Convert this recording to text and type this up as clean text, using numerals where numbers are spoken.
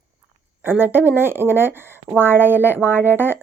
എന്നിട്ട് പിന്നെ ഇങ്ങനെ വാഴയുടെ.